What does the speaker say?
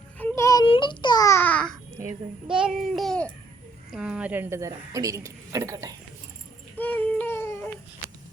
ഏത്? ആ, രണ്ട് തരം. ഇവിടെ ഇരിക്കും, എടുക്കട്ടെ.